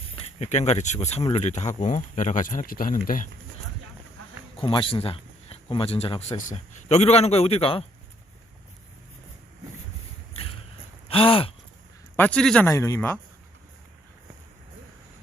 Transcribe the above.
꽹과리 치고 사물놀이도 하고 여러 가지 하기도 하는데 고마신사, 고마진자라고 써있어요. 여기로 가는 거야, 어디가? 아, 맛집이잖아, 이놈 이마.